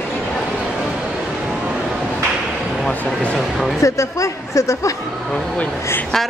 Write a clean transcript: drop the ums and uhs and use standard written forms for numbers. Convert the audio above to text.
¿Cómo hacer que sea Se te fue, se te fue. Robin Williams.